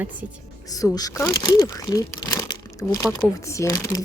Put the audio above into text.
Сушка Київхліб. В упаковці.